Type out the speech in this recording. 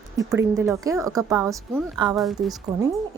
ఇప్పుడు ఇందులోకి ఒక పావు స్పూన్ ఆవాలు తీసుకొని